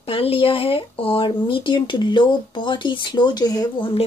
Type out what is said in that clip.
Pan लिया है और medium to low, बहुत ही स्लो जो है वो हमने।